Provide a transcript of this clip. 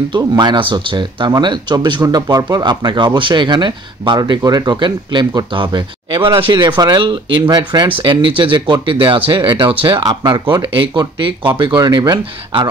কিন্তু মাইনাস হচ্ছে। তার মানে 24 ঘন্টা পর পর আপনাকে অবশ্যই এখানে 12টি করে টোকেন ক্লেম করতে হবে। এবার আসি referral invite friends, এর নিচে যে কোডটি দেওয়া আছে এটা হচ্ছে আপনার কোড। এই কোডটি কপি করে নেবেন আর